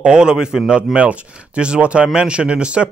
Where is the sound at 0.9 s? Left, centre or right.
Right.